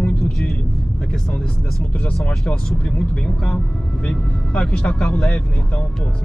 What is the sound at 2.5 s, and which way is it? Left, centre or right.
Speech, left.